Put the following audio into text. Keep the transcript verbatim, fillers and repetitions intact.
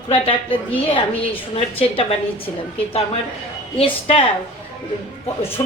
টুকরা টাকরা দিয়ে আমি এই সোনার চেনটা বানিয়েছিলাম, কিন্তু আমার এসটা।